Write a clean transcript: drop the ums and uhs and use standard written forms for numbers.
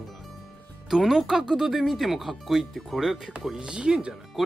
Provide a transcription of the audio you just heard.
どの角度で見てもかっこいいって、これは結構異次元じゃない？こ